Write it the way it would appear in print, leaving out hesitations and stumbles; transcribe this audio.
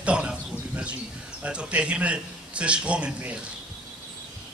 Donner fuhr über sie, als ob der Himmel zersprungen wäre.